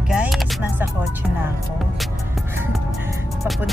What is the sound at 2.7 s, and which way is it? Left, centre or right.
Music, centre.